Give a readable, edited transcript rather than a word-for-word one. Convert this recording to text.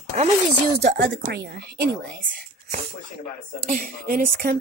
I'm gonna just use the other crayon. Anyways. And it's